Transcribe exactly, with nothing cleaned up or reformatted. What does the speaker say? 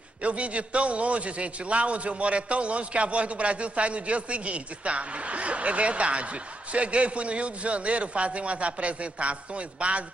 Eu vim de tão longe, gente, lá onde eu moro é tão longe que a Voz do Brasil sai no dia seguinte, sabe? É verdade. Cheguei, fui no Rio de Janeiro fazer umas apresentações básicas.